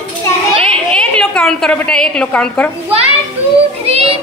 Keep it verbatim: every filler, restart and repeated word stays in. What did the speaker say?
ए, एक लोग काउंट करो बेटा, एक लोग काउंट करो। One two three.